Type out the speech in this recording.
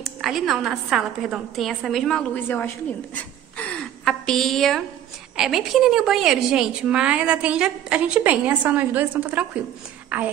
Ali não, na sala, perdão, tem essa mesma luz, eu acho linda. A pia. É bem pequenininho o banheiro, gente, mas atende a gente bem, né? Só nós dois, então tá tranquilo. Aí